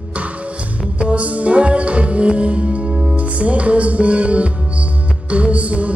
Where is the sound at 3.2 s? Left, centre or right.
Right.